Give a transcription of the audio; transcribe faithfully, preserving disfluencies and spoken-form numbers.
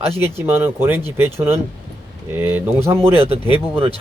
아시겠지만은 고랭지 배추는 예, 농산물의 어떤 대부분을.